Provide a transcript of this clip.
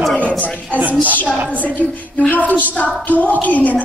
As Ms. Schachter said, you have to stop talking and